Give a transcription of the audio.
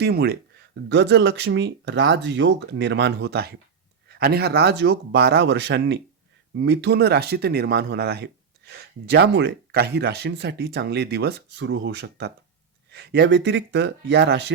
युतीमुळे गजलक्ष्मी राजयोग निर्माण होत आहे आणि हा राजयोग 12 वर्षांनी मिथुन राशीत निर्माण होणार आहे, ज्यामुळे काही राशींसाठी चांगले दिवस सुरू होऊ शकतात. या व्यतिरिक्त या राशी.